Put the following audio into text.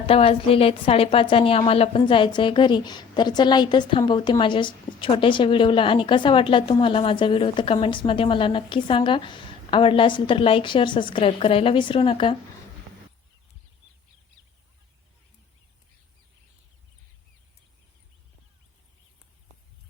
आता वाजलेले आहेत 5:30 आणि आम्हाला पण जायचं आहे घरी. तर चला, इथंच थांबवते माझ्या छोट्याशा व्हिडिओला. आणि कसा वाटला तुम्हाला माझा व्हिडिओ, तर कमेंट्समध्ये मला नक्की सांगा. आवडला असेल तर like, share, subscribe करायला विसरू नका.